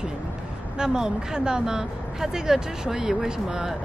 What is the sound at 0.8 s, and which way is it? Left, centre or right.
Speech, centre.